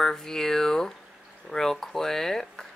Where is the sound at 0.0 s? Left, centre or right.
Centre.